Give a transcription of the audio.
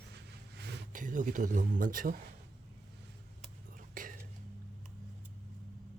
이렇게 여기도 너무 많죠? 이렇게.